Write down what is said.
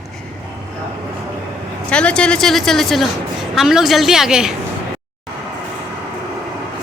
चलो चलो चलो चलो चलो, हम लोग जल्दी आ गए।